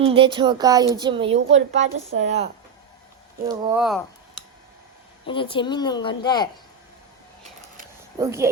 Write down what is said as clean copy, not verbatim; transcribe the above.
근데 제가 요즘에 요거를 빠졌어요. 요거 굉장히 재밌는 건데 여기.